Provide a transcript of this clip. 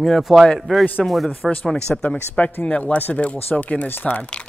I'm going to apply it very similar to the first one, except I'm expecting that less of it will soak in this time.